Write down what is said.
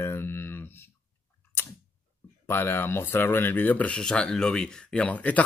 Para mostrarlo en el video, pero yo ya lo vi. Digamos, estas